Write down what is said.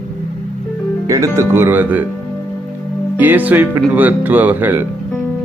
எடுத்து கூறுவது. இயேசுவை பின்பற்றுபவர்கள்.